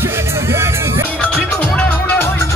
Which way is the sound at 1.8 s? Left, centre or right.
Left.